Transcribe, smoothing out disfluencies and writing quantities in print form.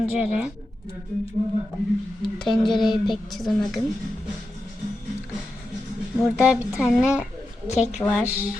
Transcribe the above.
Tencere. Tencereyi pek çizemedim. Burada bir tane kek var.